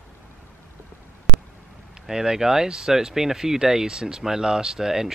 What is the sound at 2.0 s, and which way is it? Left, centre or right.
Speech, centre.